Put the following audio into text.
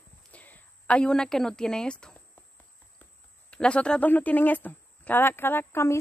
Hay una que no tiene esto. Las otras dos no tienen esto. Cada camisa.